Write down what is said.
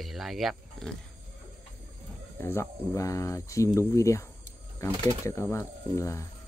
Để lai ghép. Giọng và chim đúng video, cam kết cho các bác là.